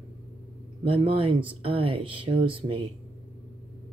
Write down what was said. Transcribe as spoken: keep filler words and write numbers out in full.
My mind's eye shows me.